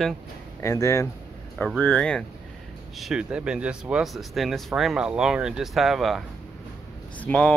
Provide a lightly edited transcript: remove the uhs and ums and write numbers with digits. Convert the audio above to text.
And then a rear end. Shoot, they've been just well to extend this frame out longer and just have a small.